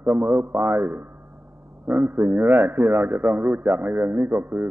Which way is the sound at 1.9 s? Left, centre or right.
Right.